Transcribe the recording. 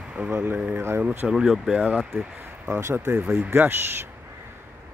אבל רעיונות שעלו להיות בהערת פרשת ויגש.